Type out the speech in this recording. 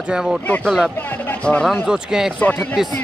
जो है वो टोटल रन हो चुके हैं 138।